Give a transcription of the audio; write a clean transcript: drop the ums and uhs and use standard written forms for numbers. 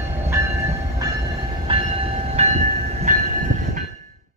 (no speech)